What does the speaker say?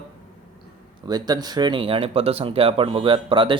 वेतन श्रेणी आणि पदसंख्या आपण बघूयात. प्रादेशिक.